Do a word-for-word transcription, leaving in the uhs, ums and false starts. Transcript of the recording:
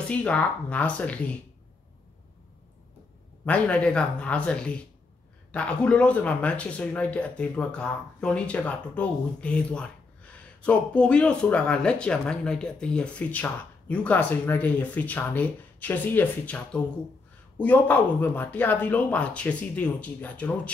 Chelsea ကငါးဆယ့်လေး Man United ကငါးဆယ့်လေး။ဒါအခုလောလောဆယ်မှာ Manchester United အသင်းအတွက်ကမျှော်လင့်ချက်ကတော်တော်ကိုနည်းသွားတယ်။ဆိုတော့ပိုပြီးတော့ဆိုတာကလက်ကျန် Man United အသင်းရဲ့ fixture Newcastle United ရဲ့ fixture နဲ့ Chelsea ရဲ့ fixture သုံးခုဥရောပဝင်ခွင့်မှာတစ်ရာသီလုံးမှာ Chelsea အသင်းကိုကြည့်ပြကျွန်တော်။